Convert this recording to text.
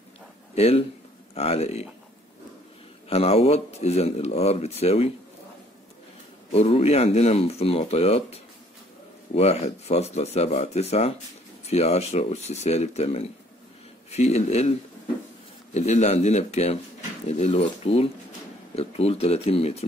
L على A. هنعوض، إذا ال R بتساوي ال rho e عندنا في المعطيات 1.79 في 10 أس سالب 8 في ال L. ال L عندنا بكام؟ ال L هو الطول، الطول 30 متر.